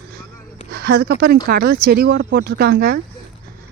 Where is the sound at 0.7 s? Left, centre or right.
Right.